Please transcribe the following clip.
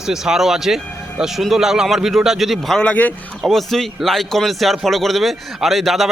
সারও আছে। তা সুন্দর লাগলো আমার ভিডিওটা, যদি ভালো লাগে অবশ্যই like, comment, share, follow করে দেবে। আর এই দাদা।